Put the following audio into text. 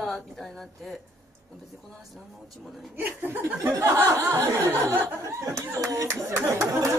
みたいになって、別にこの話何のオチもない。いいぞ。